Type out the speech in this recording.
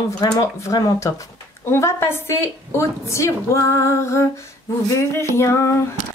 Vraiment, vraiment top. On va passer au tiroir. Vous verrez rien.